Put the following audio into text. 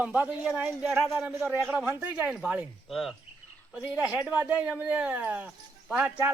અંભા તો અહીંયા આવીને બેઠા હતા ને અમે તો રેકડા ફંતાઈ જાય ને ભાળીને. પછી એને હેડવા દઈને અમે પાછા 4.